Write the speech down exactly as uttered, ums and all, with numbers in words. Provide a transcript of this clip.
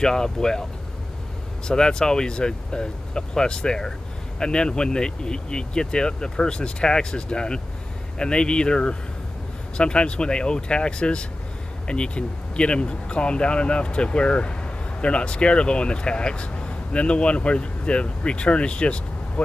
Job well. So that's always a, a, a plus there. And then when they, you get the, the person's taxes done, and they've either, sometimes when they owe taxes, and you can get them calmed down enough to where they're not scared of owing the tax. And then the one where the return is just what.